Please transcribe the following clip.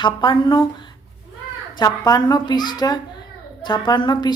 56 পৃষ্ঠা, 56।